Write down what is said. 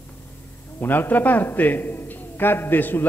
Un'altra parte cadde sulla